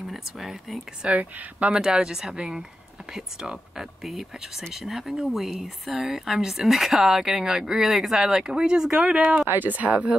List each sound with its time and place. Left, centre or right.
0.1 s speech: centre
1.1 s speech: right
1.8 s speech: centre
9.5 s speech: right